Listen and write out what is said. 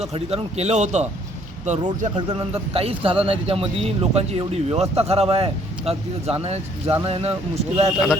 खडीकरण केलं होतं, तर रोडच्या खडीकरणानंतर काहीच झालं नाही. त्याच्यामध्ये लोकांची एवढी व्यवस्था खराब आहे का तिथं जाणं जाणं येणं मुश्किल आहे. आता.